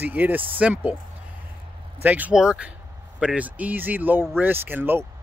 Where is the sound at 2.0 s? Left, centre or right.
Right.